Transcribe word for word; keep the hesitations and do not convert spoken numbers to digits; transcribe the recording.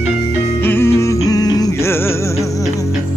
Mm-hmm, yeah.